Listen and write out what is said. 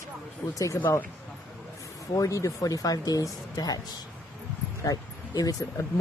will take about 40 to 45 days to hatch. Like if it's a